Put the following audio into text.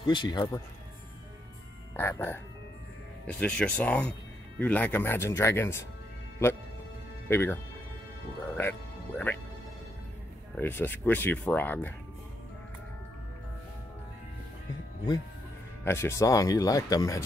Squishy, Harper. Harper, is this your song? You like Imagine Dragons. Look, baby girl. Rabbit, rabbit. It's a squishy frog. That's your song. You like the Imagine.